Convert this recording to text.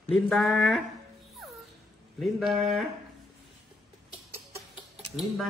Linda. Linda. Linda.